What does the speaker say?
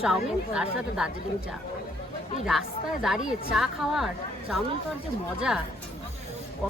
Chowmein, তার সাথে দার্জিলিং চা। এই রাস্তায় দাঁড়িয়ে চা খাওয়ার, চাউমিন খাওয়ার যে মজা।